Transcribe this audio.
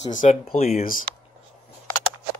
Who said please.